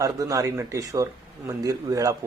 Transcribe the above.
अर्धनारी नटेश्वर मंदिर, वेळापूर.